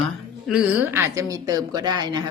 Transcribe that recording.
หรืออาจจะมีเติมก็ได้นะคะ